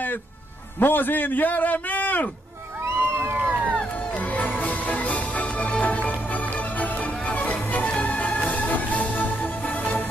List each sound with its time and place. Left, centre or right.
0.7 s a man's voice: left
2.8 s a sound: right
3.3 s music: right
4.1 s music: left